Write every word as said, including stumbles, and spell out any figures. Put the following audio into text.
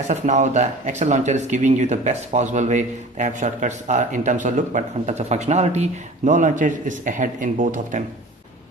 As of now, the X L Launcher is giving you the best possible way the app shortcuts are in terms of look, but in terms of functionality, No Launcher is ahead in both of them.